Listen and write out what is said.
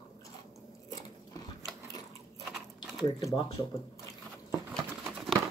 Break the box open.